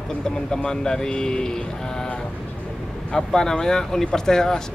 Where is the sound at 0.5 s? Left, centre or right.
Centre.